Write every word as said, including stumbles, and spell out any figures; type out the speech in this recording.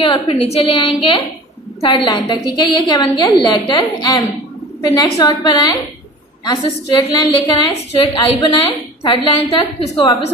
और फिर नीचे ले आएंगे थर्ड लाइन तक, ठीक है। ये क्या बन गया, लेटर एम। फिर नेक्स्ट डॉट पर आए, यहाँ से स्ट्रेट लाइन लेकर आए, स्ट्रेट आई बनाए थर्ड लाइन तक, फिर इसको वापस।